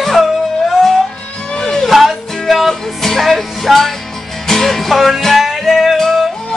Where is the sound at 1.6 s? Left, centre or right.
Centre.